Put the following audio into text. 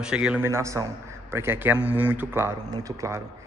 Chega a iluminação, porque aqui é muito claro, muito claro.